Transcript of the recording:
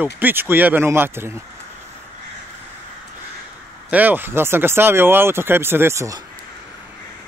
U pičku jebenu materinu. Evo, da sam ga stavio u auto, kaj bi se desilo?